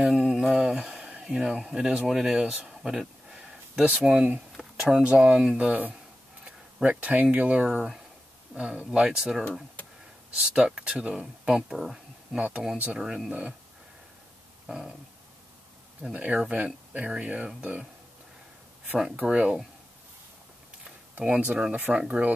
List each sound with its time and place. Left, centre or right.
0.0 s mantra: centre
1.2 s speech: centre
2.8 s a sound: centre
4.5 s a sound: centre
5.1 s speech: centre
12.7 s speech: centre
16.0 s speech: centre
19.2 s speech: centre
21.1 s speech: centre